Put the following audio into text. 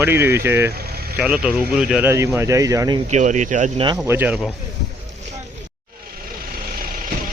મળી રહ્યું છે. ચાલો તો રૂબરૂ હરાજીમાં જઈ જાણી કેવા રહી છે આજના બજાર ભાવ.